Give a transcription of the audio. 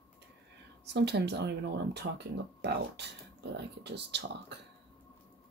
Sometimes I don't even know what I'm talking about, but I could just talk.